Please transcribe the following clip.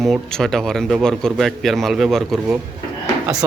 মোট 6টা হরেন ব্যবহার করব, এক পেয়ার মাল ব্যবহার করব।